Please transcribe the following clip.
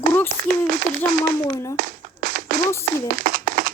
Grox gibi bitireceğim lan bu oyunu. Grox gibi.